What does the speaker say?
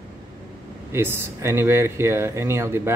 is anywhere here, any of the